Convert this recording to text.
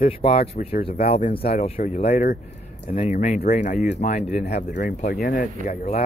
Tishbox, which there's a valve inside, I'll show you later. And then your main drain, I used mine, didn't have the drain plug in it. You got your